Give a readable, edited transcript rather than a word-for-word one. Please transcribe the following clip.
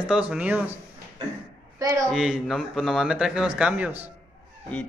Estados Unidos. Pero. Y no, pues nomás me traje dos cambios. Y